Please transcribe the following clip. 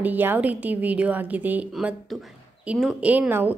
ಯಾವ ರೀತಿ ವಿಡಿಯೋ ಆಗಿದೆ ಮತ್ತು ಇನ್ನೂ ಏನು ನಾವು.